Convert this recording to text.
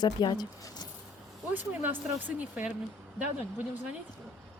За 5. Ось ми на страусиній фермі. Да, донь, будемо дзвонити?